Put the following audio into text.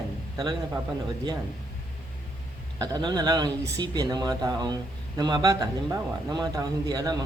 Talagang napapanood yan. At ano na lang ang iisipin ng mga bata, halimbawa, ng mga taong hindi alam ang